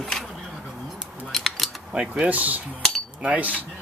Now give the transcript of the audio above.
Like this. Nice.